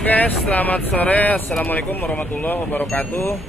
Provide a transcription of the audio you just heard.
Oke, selamat sore. Assalamualaikum warahmatullahi wabarakatuh.